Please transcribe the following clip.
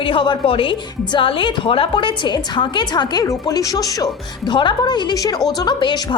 হওয়ার পরেই জালে ধরা পড়েছে ঝাঁকে ঝাঁকে রূপলি শস্য। ধরা পড়া ইলিশের ওজনও বেশ ভালো।